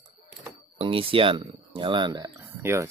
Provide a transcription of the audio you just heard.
Pengisian nyala enggak? Yo.